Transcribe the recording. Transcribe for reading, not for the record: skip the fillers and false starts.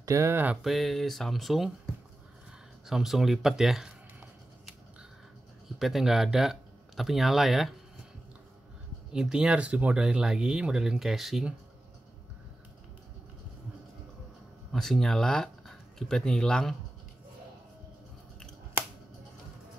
Ada HP Samsung lipat ya. Keypadnya nggak ada, tapi nyala ya. Intinya harus dimodalin lagi, modalin casing. Masih nyala, keypadnya hilang.